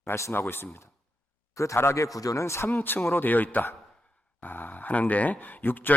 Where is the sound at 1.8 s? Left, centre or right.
Left.